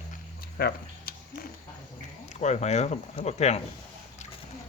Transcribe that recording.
ครับ ก้อยหอยครับ ครับ แข้ง